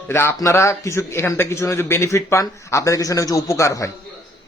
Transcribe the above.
আপনারা কিছু এখান থেকে কিছু না কিছু বেনিফিট পান, আপনাদের কিছু না কিছু উপকার হয়।